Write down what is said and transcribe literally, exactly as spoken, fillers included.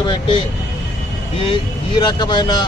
పెట్టి ఈ ఈ రకమైన.